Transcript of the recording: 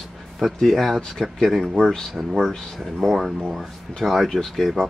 But the ads kept getting worse and worse and more and more until I just gave up.